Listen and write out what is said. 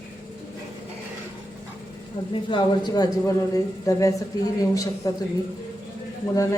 आज मी फ्लावरची भाजी बनवली, डब्यासाठीही नेऊ शकता तुम्ही मुलांना.